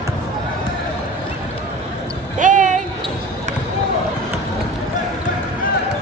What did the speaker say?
Hey!